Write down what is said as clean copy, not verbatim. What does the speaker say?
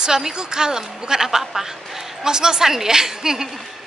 Suamiku kalem, bukan apa-apa. Ngos-ngosan dia.